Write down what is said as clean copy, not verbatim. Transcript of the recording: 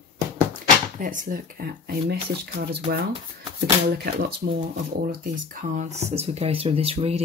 Let's look at a message card as well. We're going to look at lots more of all of these cards as we go through this reading.